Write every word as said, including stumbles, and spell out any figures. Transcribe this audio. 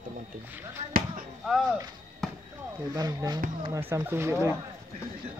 ទៅបន្តិចគេបានហ្នឹងមក Samsung វាដូច។